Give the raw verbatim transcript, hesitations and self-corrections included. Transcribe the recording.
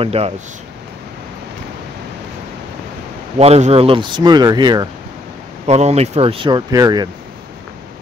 Does. Waters are a little smoother here, but only for a short period.